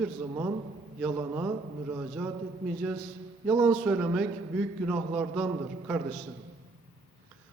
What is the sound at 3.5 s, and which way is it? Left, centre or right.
Speech, centre.